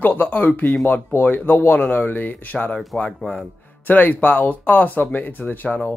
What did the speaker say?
Got the OP mod boy, the one and only Shadow Quagman. Today's battles are submitted to the channel.